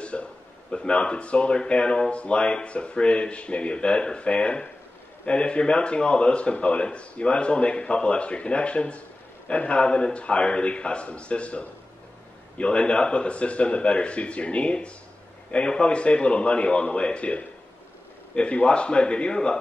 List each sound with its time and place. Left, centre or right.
0.0 s speech: left